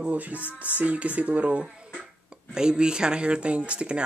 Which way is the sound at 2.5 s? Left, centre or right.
Centre.